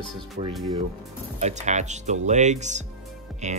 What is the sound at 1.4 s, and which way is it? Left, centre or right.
Speech, right.